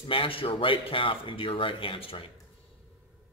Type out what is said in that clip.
Smash your right calf into your right hamstring.